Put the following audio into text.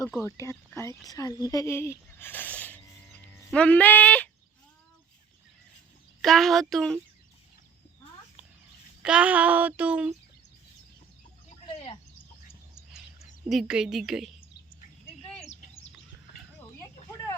गोट्यात काय चाललंय? मम्मी, का हो तुम? का हो तुम? दिख गई, दिख गई. ये की पुढं.